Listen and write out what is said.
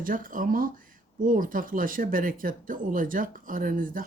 Ama bu ortaklaşa bereketli olacak. Aranızda.